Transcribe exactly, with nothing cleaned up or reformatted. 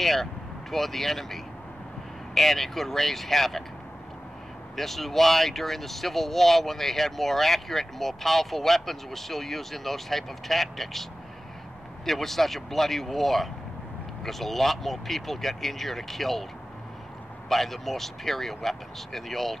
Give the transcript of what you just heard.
Air toward the enemy, and it could raise havoc. This is why during the Civil War, when they had more accurate and more powerful weapons, were still using those type of tactics. It was such a bloody war because a lot more people got injured or killed by the more superior weapons in the old.